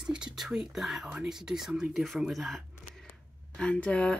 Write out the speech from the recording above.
I need to tweak that, or I need to do something different with that. And